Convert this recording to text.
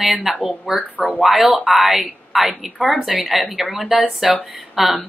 That will work for a while. I need carbs. I mean, I think everyone does. So